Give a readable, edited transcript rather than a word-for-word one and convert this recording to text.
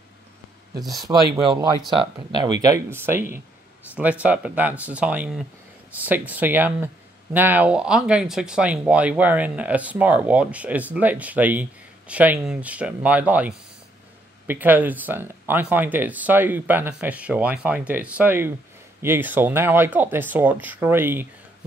The display will light up. There we go, see? It's lit up, that's the time, 6 p.m. Now, I'm going to explain why wearing a smartwatch has literally changed my life. Because I find it so beneficial, I find it so useful. Now, I got this watch 3